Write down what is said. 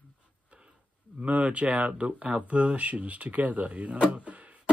Merge our versions together, you know.